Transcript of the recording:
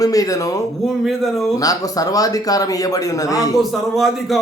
మీదను భూమి మీదను నాకు సర్వాధికారం ఇయ్యబడి ఉన్నది. నాకు సర్వాధికారం.